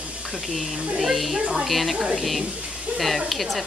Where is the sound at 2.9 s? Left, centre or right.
Centre.